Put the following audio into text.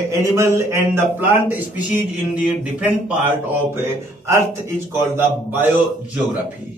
Animal and the plant species in the different part of earth is called the biogeography.